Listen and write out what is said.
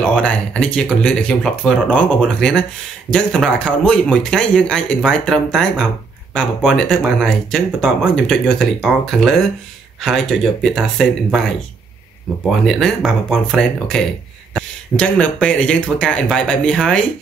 ល្អដែរអានេះជាគន្លឹះដែលខ្ញុំធ្លាប់ធ្វើរដងបងប្អូនអរគ្នាណា។អញ្ចឹងសម្រាប់ account មួយមួយថ្ងៃយើងអាច invite ត្រឹមតែបាទ1000នាក់ទៅបានហើយ។អញ្ចឹងបន្ទាប់មកខ្ញុំចុចយក select all ខាងលើហើយចុចយកពាក្យថា send invite 1000នាក់ណាបាទ1000 friend។ OK អញ្ចឹងនៅពេលដែលយើងធ្វើការ invite បែបនេះហើយ។